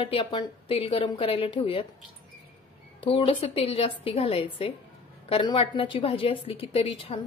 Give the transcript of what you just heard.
आपण तेल गरम करायला ठेवूयात. थोडंसं तेल जास्ती घालायचंय, कारण वाटणाची भाजी असली की तरी छान.